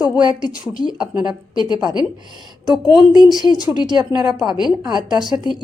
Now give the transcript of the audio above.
তবুও একটি ছুটি আপনারা পেতে পারেন। তো কোন দিন সেই ছুটিটি আপনারা পাবেন আর তার সাথে